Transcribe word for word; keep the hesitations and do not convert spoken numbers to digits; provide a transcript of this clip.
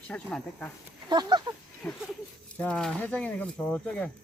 하시면 안 될까? 자, 혜정이는 그럼 저쪽에.